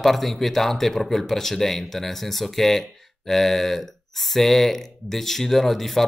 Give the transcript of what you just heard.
Parte inquietante è proprio il precedente, nel senso che se decidono di fare